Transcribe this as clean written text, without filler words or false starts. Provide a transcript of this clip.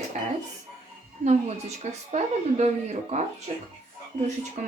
S. На гудзичках спереду, довгий рукавчик, рушечка.